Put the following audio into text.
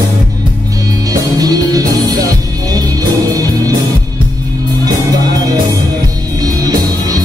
Pag-ibig sa mundo para sa